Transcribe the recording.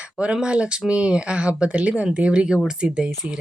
ವರಮಹಾಲಕ್ಷ್ಮಿ ಆ ಹಬ್ಬದಲ್ಲಿ ನಾನು ದೇವರಿಗೆ ಉಡಿಸಿದ್ದೆ ಈ ಸೀರೆ.